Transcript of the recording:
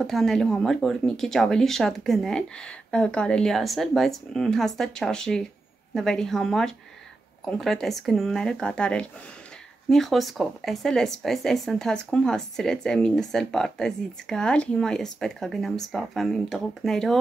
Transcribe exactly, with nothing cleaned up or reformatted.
Խթանելու համար, որ մի քիչ ավելի շատ գնեն, կարելի ասել, բայց հաստատ չարժի նվերի համար կոնկրետ այս գնումները կատարել։ Մի խոսքով, էս էլ էսպես, այս ընթացքում հասցրեց Էմինս էլ պարտեզից գալ, հիմա ես պետք է գնամ զբաղվեմ իմ տղուկներով։